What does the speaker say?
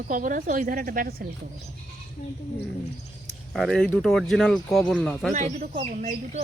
কবর আছে, ওই ধারে একটা ব্যাটা ছেলের কবর আছে। আর এই দুটো অরিজিনাল কবর না, তাই তো? না, এই দুটো কবর না, এই দুটো।